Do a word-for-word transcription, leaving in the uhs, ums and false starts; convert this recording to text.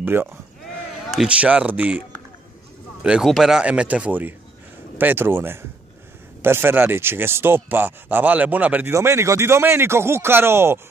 Ricciardi recupera e mette fuori. Petrone per Ferrarecci che stoppa, la palla è buona per Di Domenico, Di Domenico, Cuccaro!